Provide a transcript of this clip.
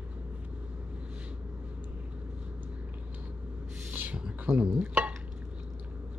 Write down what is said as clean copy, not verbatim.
আচ্ছা, এখন আমি